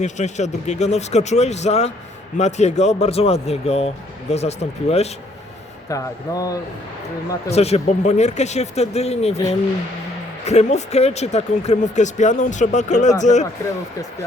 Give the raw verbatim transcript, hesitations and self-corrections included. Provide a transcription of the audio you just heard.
Nieszczęścia drugiego, no wskoczyłeś za Matiego, bardzo ładnie go, go zastąpiłeś. Tak, no Mateusz. Co się, bombonierkę się wtedy, nie wiem, kremówkę, czy taką kremówkę z pianą trzeba koledze? Chyba, chyba kremówkę z